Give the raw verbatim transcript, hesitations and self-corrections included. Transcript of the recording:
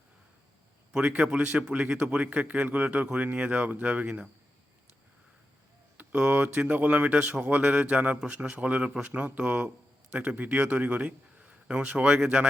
পরীক্ষা পুলিশে লিখিত পরীক্ষায় ক্যালকুলেটর ঘড়ি নিয়ে যাওয়া যাবে কি না? তো চিন্তা করলাম এটা সকলের জানার প্রশ্ন, সকলের প্রশ্ন, তো একটা ভিডিও তৈরি করি এবং সবাইকে জানাই।